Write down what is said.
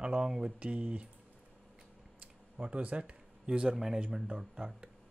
Along with the, what was that, usermanagement.dart.